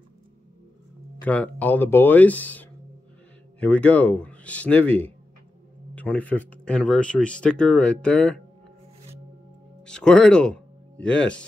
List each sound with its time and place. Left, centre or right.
1.2 s speech: centre
9.8 s speech: centre